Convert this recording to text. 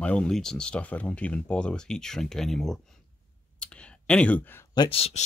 My own leads and stuff, I don't even bother with heatshrink anymore. Anywho, let's